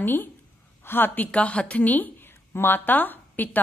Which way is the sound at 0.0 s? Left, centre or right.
Left.